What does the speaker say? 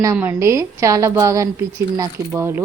చాలా బాగా అనిపించింది నాకు ఈ బౌలు.